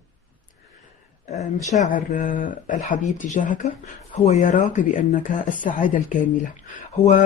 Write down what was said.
مشاعر الحبيب تجاهك، هو يراك بأنك السعادة الكاملة، هو.